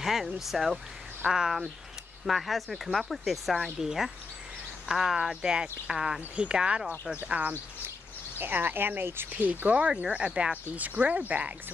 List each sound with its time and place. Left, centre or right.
0.0 s speech: centre
7.2 s speech: right
8.4 s speech: right
9.4 s speech: right